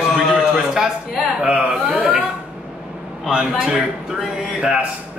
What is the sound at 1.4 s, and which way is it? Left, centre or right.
Speech, right.